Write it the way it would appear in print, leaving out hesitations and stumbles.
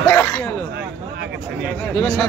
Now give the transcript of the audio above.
দেবেন না।